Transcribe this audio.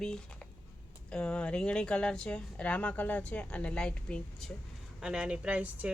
બી રીંગણી colour છે, Rama colour છે અને લાઇટ પિંક છે અને આની પ્રાઇસ છે.